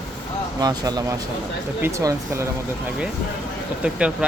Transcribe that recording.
মাশাআল্লাহ মাশাআল্লাহ। এটা পিচ অরেঞ্জ কালারের মধ্যে থাকবে। প্রত্যেকটার।